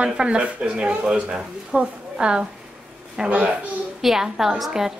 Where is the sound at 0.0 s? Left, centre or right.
Centre.